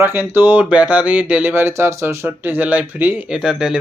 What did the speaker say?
কিন্তু battery delivery charge 64 জেলায় free. এটা ডেলিভারি।